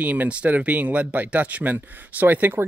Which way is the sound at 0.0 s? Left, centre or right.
Right.